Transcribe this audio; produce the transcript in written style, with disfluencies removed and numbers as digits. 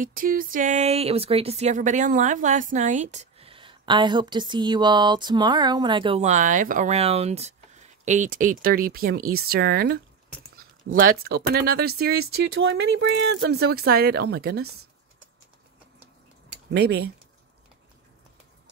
Tuesday. It was great to see everybody on live last night. I hope to see you all tomorrow when I go live around 8, 8:30 p.m. Eastern. Let's open another Series 2 Toy Mini Brands. I'm so excited. Oh my goodness. Maybe.